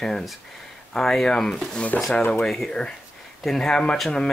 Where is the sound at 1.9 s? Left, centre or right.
Left.